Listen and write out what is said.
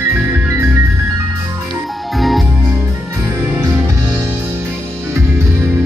(no speech)